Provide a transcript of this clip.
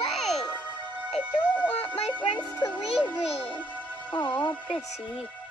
I don't want my friends to leave me. Oh, Bitzee.